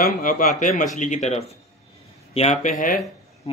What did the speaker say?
हम अब आते हैं मछली की तरफ। यहाँ पे है।